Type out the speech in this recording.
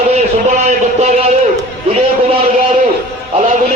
సుబ్బరాయ గుప్తా గారు, విజయ్ కుమార్ గారు, అలాగే.